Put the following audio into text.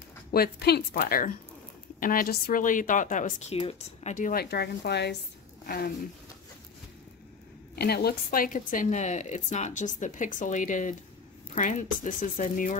With paint splatter. And I just really thought that was cute. I do like dragonflies. And it looks like it's not just the pixelated print. This is a newer